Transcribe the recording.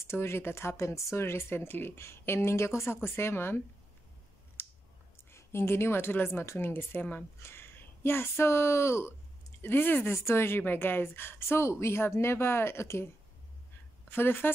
Story that happened so recently, and ningekosa kusema ingeniuma tu, lazima tu ningesema. Yeah, so this is the story, my guys. So we have never, okay, for the first